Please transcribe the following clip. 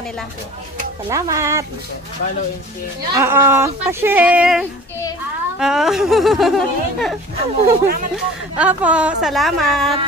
Nila. Salamat. Follow and share. Oo, pa-share. Oo. Opo, salamat.